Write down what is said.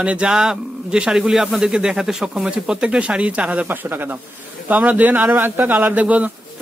মানে যে শাড়িগুলি আপনাদেরকে দেখাতে সক্ষম হয়েছি প্রত্যেকটা শাড়ি 4500 টাকা দাম। তো আমরা দেন আরো একটা কালার দেখবো।